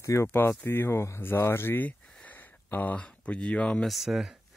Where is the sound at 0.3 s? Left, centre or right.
Left.